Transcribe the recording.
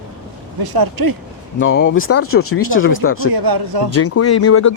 Wystarczy? No, wystarczy, oczywiście, że wystarczy. Dziękuję bardzo. Dziękuję i miłego.